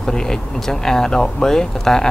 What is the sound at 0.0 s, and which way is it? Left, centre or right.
Speech, centre.